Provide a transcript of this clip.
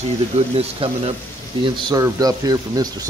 See the goodness coming up, being served up here for Mr.